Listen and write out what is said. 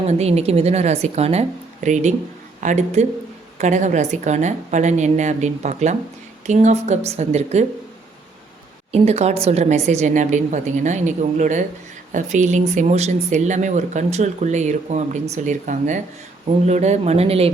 வந்து இன்றைக்கி மிதுன ராசிக்கான ரீடிங். அடுத்து கடகம் ராசிக்கான பலன் என்ன அப்படின்னு பார்க்கலாம். King of cups வந்திருக்கு. இந்த கார்டு சொல்கிற மெசேஜ் என்ன அப்படின்னு பார்த்தீங்கன்னா, இன்றைக்கி உங்களோட ஃபீலிங்ஸ், எமோஷன்ஸ் எல்லாமே ஒரு கண்ட்ரோல்குள்ளே இருக்கும் அப்படின்னு சொல்லியிருக்காங்க. உங்களோட மனநிலை.